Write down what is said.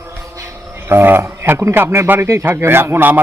তা এখন কি আপনার বাড়িতেই থাকে? এখন আমার।